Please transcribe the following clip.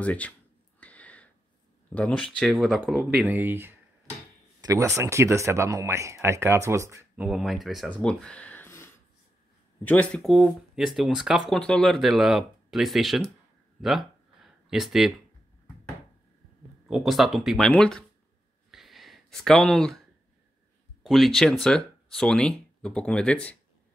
Dar nu știu ce văd acolo. Bine, trebuia să închid astea, dar nu mai. Hai că ați văzut, nu vă mai interesează. Bun. Joystick-ul este un SCUF controller de la PlayStation. Da? O costat un pic mai mult. Scaunul cu licență Sony, după cum vedeți.